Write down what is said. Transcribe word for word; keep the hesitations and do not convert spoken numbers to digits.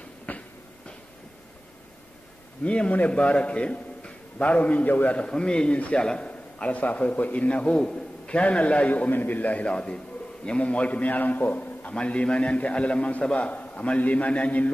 Ñiŋ ye muŋ ne baara ke, baaroo miŋ jawuyaata fo miŋ ye ñiŋ siya la, ala sa fo ko innahu kana la yu'min billahi alazim. Ñiŋ mu moolu ti miŋ ye a loŋ ko a maŋ limaniyante Ala la mansaba, a maŋ limaniya ñiŋ.